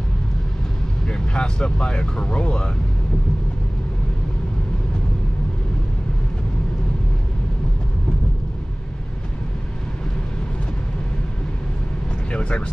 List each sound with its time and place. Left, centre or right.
1.0 s speech: centre
12.3 s vehicle: left